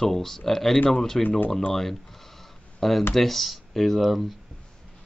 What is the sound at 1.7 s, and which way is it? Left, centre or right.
Speech, centre.